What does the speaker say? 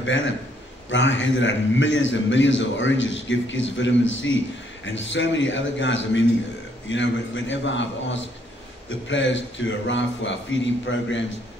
Banham. Brian handed out millions and millions of oranges to give kids vitamin C, and so many other guys. I mean, you know, whenever I've asked the players to arrive for our feeding programs,